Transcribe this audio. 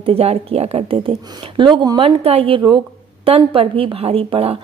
इंतजार किया करते थे। लोग मन का ये रोग तन पर भी भारी पड़ा।